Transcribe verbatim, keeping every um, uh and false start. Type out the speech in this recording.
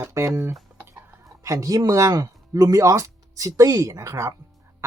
เป็น แผนที่เมือง Lumiose City นะครับ